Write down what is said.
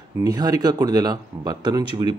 నిహారిక కొణిదెల భర్త నుంచి.